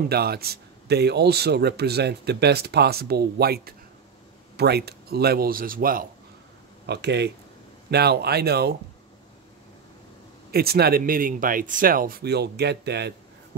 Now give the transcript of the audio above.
Dots, they also represent the best possible white bright levels as well. Okay, now I know it's not emitting by itself. We all get that.